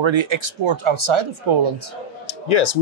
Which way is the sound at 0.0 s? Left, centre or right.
Right.